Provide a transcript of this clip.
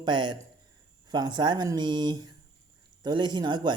8 ฝั่งซ้ายมันมีตัวเลขที่น้อยกว่า